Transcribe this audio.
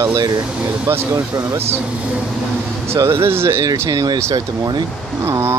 Later. We got a bus going in front of us. So this is an entertaining way to start the morning. Aww.